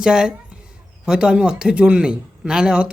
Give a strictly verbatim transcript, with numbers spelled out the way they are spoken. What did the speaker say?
চায় হয়তো আমি অর্থের জোর নেই, নাহলে হয়তো।